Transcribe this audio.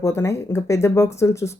పోతున్నాయి. ఇంకా పెద్ద బాక్సులు చూసుకుంటే.